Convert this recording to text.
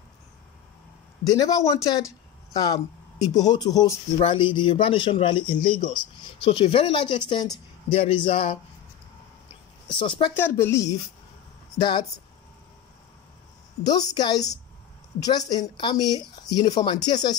They never wanted Igboho to host the rally, the Yoruba Nation rally in Lagos. So to a very large extent, there is a suspected belief that those guys dressed in army uniform and DSS.